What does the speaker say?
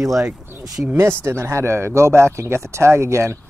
She missed and then had to go back and get the tag again.